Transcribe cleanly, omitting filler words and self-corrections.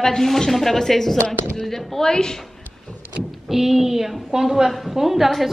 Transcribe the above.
Gravadinho mostrando pra vocês os antes e os depois. E quando ela resolveu.